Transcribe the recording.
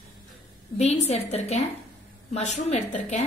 Beans எடுத்திருக்கேன், mushroom எடுத்திருக்கேன்.